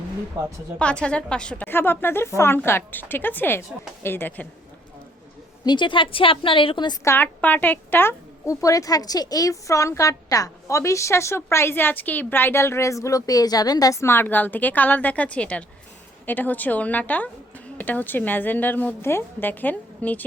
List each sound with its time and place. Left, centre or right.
0.4 s speech: right
0.8 s a woman's voice: centre
1.6 s a woman's voice: left
5.6 s a woman's voice: left
7.2 s a woman's voice: left
8.4 s a woman's voice: left
14.0 s a woman's voice: left